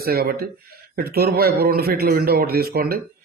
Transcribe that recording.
కాబట్టి ఇటు తూర్పు వైపు 2 ఫీట్ల విండో ఒకటి తీసుకోండి.